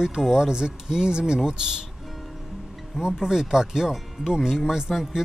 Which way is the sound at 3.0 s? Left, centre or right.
Centre.